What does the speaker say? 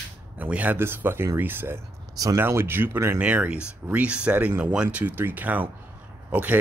And we had this fucking reset. So now with Jupiter and Aries resetting the 1, 2, 3 count, okay?